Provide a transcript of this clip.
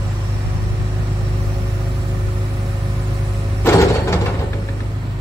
(no speech)